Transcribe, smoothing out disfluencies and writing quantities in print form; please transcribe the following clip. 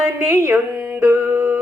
ಮನೆಯೊಂದು.